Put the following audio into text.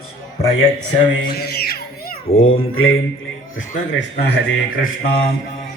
പ്രയച്ഛ may. Om ക്ലീം Krishna Krishna Hare Krishna.